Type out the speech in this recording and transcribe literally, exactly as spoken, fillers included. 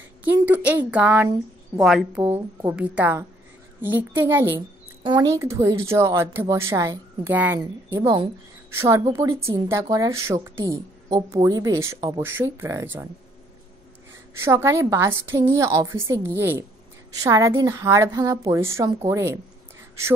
কিন্তু এই গান, গল্প, কবিতা লিখতে গেলে অনেক ধৈর্য, অধ্যবসায়, জ্ঞান এবং সর্বোপরি চিন্তা করার শক্তি ও পরিবেশ অবশ্যই প্রয়োজন। সকালে বাস ঠেঙিয়ে অফিসে গিয়ে সারাদিন হাড় ভাঙা পরিশ্রম করে।